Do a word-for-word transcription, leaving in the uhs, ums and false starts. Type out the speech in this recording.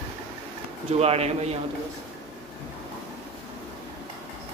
जुगाड़ है भाई यहाँ तो बस।